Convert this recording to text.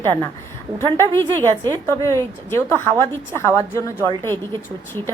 না, উঠানটা ভিজে গেছে, তবে যেহেতু হাওয়া দিচ্ছে, হাওয়ার জন্য জলটা এদিকে ছিটা।